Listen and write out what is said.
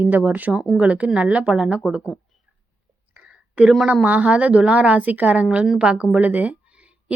இந்த வருஷம் உங்களுக்கு நல்ல பலனை கொடுக்கும். திருமணமாகாத துலா ராசிக்காரங்கள்னு பார்க்கும் பொழுது.